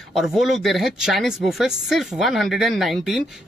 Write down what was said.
और वो लोग दे रहे हैं चाइनीज बुफे सिर्फ 119।